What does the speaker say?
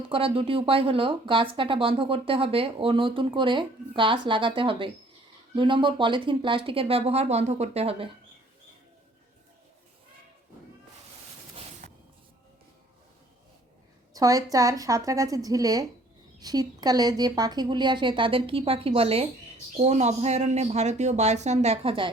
করার দুটি উপায় হলো গাছ কাটা বন্ধ করতে হবে ও নতুন করে গাছ লাগাতে হবে। 2 নম্বর, পলিথিন প্লাস্টিকের ব্যবহার বন্ধ করতে হবে। 6-4, সাঁতরাগাছি ঝিলে শীতকালে যে পাখিগুলি আসে তাদের কি পাখি বলে? কোন অভয়ারণ্যে ভারতীয় বাইসন দেখা যায়?